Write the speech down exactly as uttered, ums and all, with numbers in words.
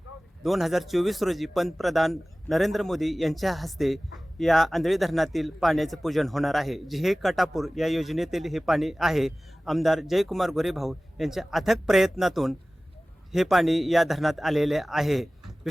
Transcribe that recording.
दोन हजार चोवीस रोजी पंतप्रधान नरेंद्र मोदी यांच्या हस्ते या आंधळी धरणातील पाण्याचं पूजन होणार आहे. जे हे कठापूर या योजनेतील हे पाणी आहे. आमदार जयकुमार गोरेभाऊ यांच्या अथक प्रयत्नातून हे पाणी या धरणात आलेले आहे.